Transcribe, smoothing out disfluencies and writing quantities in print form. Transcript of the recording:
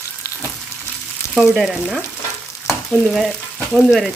ಪೌಡರನ್ನು 1.5.